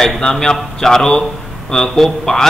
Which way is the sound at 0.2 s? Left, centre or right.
Centre.